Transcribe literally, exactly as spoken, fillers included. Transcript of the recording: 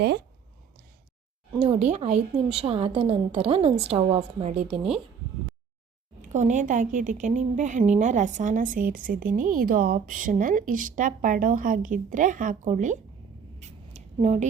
ನೋಡಿ, ಐದು ನಿಮಿಷ ಆದ ನಂತರ ನಾನು ಸ್ಟವ್ ಆಫ್ ಮಾಡಿದ್ದೀನಿ. ಕೊನೆಯದಾಗಿ ಇದಕ್ಕೆ ನಿಂಬೆ ಹಣ್ಣಿನ ರಸನ ಸೇರಿಸಿದ್ದೀನಿ. ಇದು ಆಪ್ಷನಲ್, ಇಷ್ಟಪಡೋ ಹಾಗಿದ್ದರೆ ಹಾಕ್ಕೊಳ್ಳಿ. ನೋಡಿ.